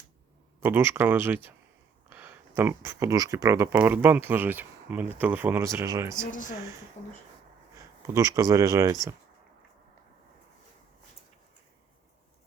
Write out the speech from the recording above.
Подушка лежить. Там в подушці, правда, павербанк лежить. У мене телефон розряджається. Заряджається подушка. Подушка заряджається.